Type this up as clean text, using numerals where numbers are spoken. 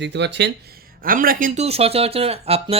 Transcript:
দেখতে পাচ্ছেন। আমরা কিন্তু সচরাচর আপনার।